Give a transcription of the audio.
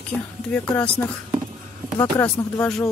Два красных, два желтых.